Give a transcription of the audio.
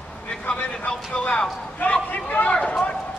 Nick, come in and help fill out. Go, keep going.